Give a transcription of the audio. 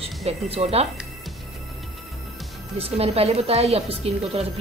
Baking soda, जिसको मैंने पहले बताया, ये आपकी स्किन को थोड़ा सा।